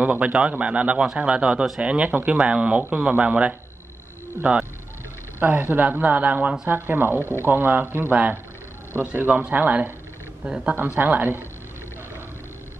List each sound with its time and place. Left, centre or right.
0.0 s speech: centre